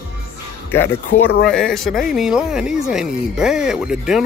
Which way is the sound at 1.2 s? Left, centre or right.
Left.